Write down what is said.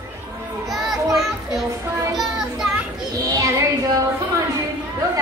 Go, Zaki. Yeah, there you go. Come on, Jude. Go.